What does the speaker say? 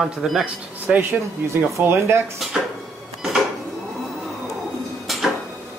On to the next station using a full index.